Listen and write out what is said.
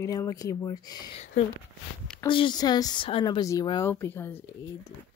Down my keyboard. So let's just test a number 0 because it.